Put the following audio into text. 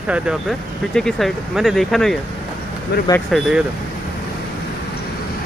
शायद यहाँ पे पीछे की साइड मैंने देखा नहीं है, मेरे बैक साइड है ये देखो।